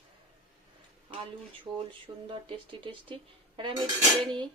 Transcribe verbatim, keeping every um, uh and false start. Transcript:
আলু ঝোল সুন্দর টেস্টি টেস্টি। এটা আমি ঢেলে নিই।